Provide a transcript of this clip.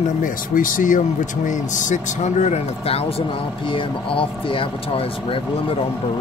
A miss. We see them between 600 and 1,000 RPM off the advertised rev limit on.